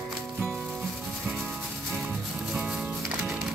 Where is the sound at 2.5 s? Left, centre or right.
Centre.